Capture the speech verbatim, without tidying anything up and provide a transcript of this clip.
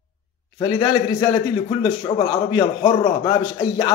فلذلك رسالتي لكل الشعوب العربية الحرة، ما بش أي.